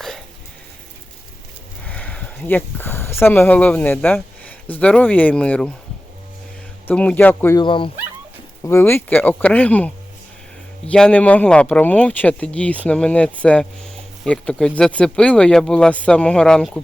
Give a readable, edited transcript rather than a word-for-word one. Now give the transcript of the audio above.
Як саме головне, да? Здоров'я і миру. Тому дякую вам велике, окремо. Я не могла промовчати, дійсно, мене це, як то кажуть, зацепило. Я була з самого ранку.